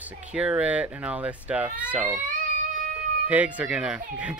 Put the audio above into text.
Secure it and all this stuff. So pigs are gonna.